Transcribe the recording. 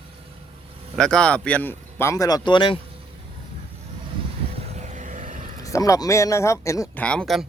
แล้วก็เปลี่ยนปั๊มไพลอตตัวหนึ่ง สำหรับเมนนะครับ เห็นถามกัน